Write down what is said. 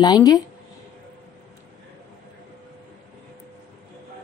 मिलाएंगे।